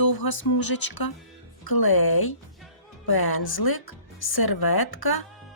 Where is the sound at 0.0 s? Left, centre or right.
Left.